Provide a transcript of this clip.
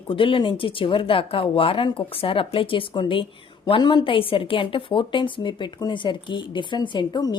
కుదుళ్ళ నుంచి చివరి దాకా వారానికి ఒకసారి అప్లై చేసుకోండి. 1 మంత్ అయ్యేసరికి అంటే 4 టైమ్స్ మీరు పెట్టుకునేసరికి డిఫరెన్స్ ఏంటో.